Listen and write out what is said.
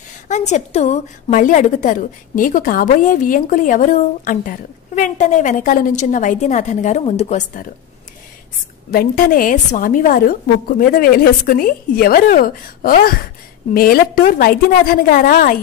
అని చెప్తూ మళ్ళీ అడుగుతారు, నీకు కాబోయే వియ్యంకులు ఎవరు అంటారు. వెంటనే వెనకాల నుంచున్న వైద్యనాథన్ గారు ముందుకు వస్తారు. వెంటనే స్వామివారు ముక్కు మీద వేలేసుకుని, ఎవరు? ఓహ్, మేలట్టూర్ వైద్యనాథన్ గారా?